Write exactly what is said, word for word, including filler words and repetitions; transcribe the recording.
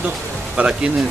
Para quienes